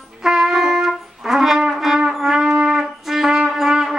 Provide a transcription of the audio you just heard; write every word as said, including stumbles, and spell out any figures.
(no speech)